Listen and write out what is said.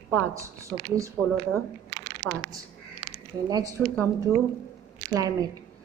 Paths. So please follow the paths. Okay, next we come to climate.